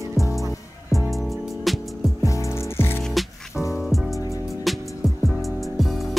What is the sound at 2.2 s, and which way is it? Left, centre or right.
Music, left.